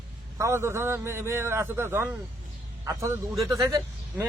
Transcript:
খাওয়া ধরছে, মেয়ে আসুক যখন আচ্ছা উঠে তো চাইছে মেয়ে।